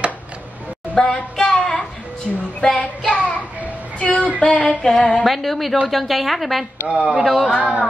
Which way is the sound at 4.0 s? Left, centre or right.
Left.